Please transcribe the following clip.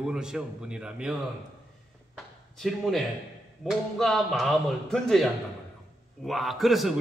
세운 분이라면 질문에 몸과 마음을 던져야 한단 말이에요. 와, 그래서.